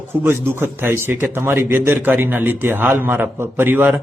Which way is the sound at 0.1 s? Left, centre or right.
Right.